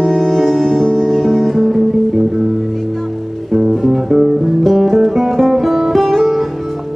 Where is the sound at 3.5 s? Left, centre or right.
Centre.